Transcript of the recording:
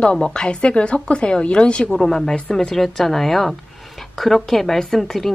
더 뭐 갈색을 섞으세요 이런 식으로만 말씀을 드렸잖아요. 그렇게 말씀드린